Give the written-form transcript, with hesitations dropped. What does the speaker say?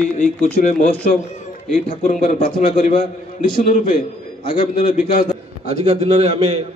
ଏଇ କୋଚିଳା ମହୋତ୍ସବ, ଏଇ ଠାକୁରଙ୍କ ପାଖରେ ପ୍ରାର୍ଥନା କରିବା, ନିଶ୍ଚିତ ରୂପେ ଆଗାମୀ ଦିନରେ ବିକାଶ। ଆଜିକା ଦିନରେ ଆମେ।